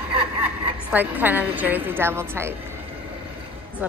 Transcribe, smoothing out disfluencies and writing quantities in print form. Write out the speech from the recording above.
It's like kind of the Jersey Devil type.